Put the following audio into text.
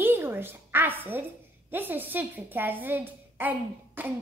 Vinegar is acid, this is citric acid, and